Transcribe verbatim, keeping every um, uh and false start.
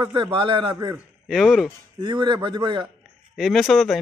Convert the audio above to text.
నమస్తే, బాలయ్య నా పేరు. ఏ ఊరు? ఈ ఊరే బద్దిపడిగా. ఏం చేస్తావు తాత?